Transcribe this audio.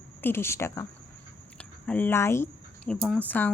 30 টাকা। আর লাইট এবং সাউন্ড।